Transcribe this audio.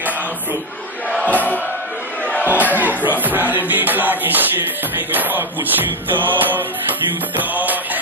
I'm from Rough Rider be blocking shit. Nigga, fuck what you thought. You thought.